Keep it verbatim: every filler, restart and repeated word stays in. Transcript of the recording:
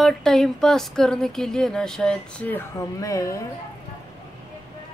Time pass करने के लिए ना शायद से हमें।